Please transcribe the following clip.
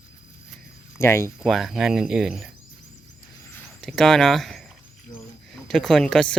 ใหญ่กว่างานอื่นๆ แต่ก็เนาะ ทุกคนก็